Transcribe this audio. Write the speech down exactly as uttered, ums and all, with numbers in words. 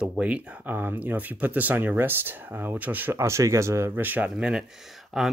the weight. Um, you know, if you put this on your wrist, uh, which I'll, sh- I'll show you guys a wrist shot in a minute, um,